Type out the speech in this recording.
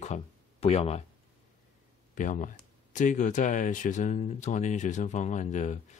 款不要买，不要买。这个在中华电信学生方案的。